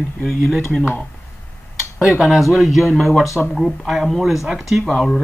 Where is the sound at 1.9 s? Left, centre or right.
Centre.